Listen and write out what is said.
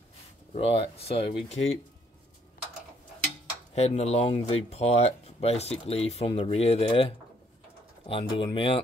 Right, so we keep heading along the pipe basically from the rear there, undoing mount.